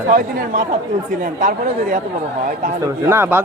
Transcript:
6 দিনের মাথা তুলছিলেন, তারপরে যদি এত বড় হয় তাহলে না।